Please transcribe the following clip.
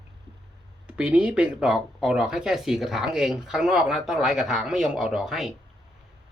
ปีนี้เป็นดอกออกดอกให้แค่4กระถางเองข้างนอกนะตั้งหลายกระถางไม่ยอมออกดอกให้